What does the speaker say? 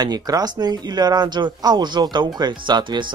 Они красные или оранжевые, а у желтоухой соответственно.